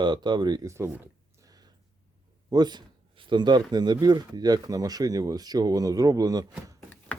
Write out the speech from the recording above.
Таврії і Славути. Ось стандартний набір, як на машині, з чого воно зроблено.